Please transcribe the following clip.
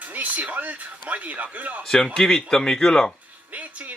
See on Kivitami küla.